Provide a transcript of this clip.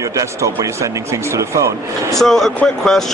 Your desktop when you're sending things to the phone. So a quick question.